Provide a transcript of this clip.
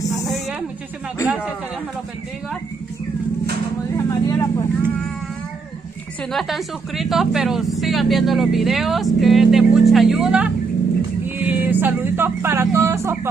Así es, muchísimas gracias, que Dios me los bendiga. Como dije Mariela, pues si no están suscritos, pero sigan viendo los videos, que es de mucha ayuda. Y saluditos para todos esos.